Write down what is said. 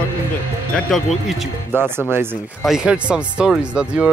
In there. That dog will eat you. That's amazing. I heard some stories that you're